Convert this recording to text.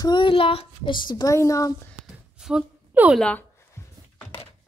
Cruella is de bijnaam van Lola.